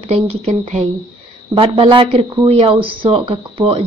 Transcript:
Hapdeng ki kynthei, bad ba la kyrkhu ïa u soh ka kpoh.